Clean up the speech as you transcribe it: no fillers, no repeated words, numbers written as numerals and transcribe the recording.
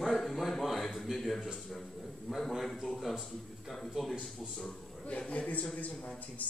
In my mind, and maybe I'm just right? In my mind, it all comes to, it all makes a full circle, right? Yeah, these are 19th.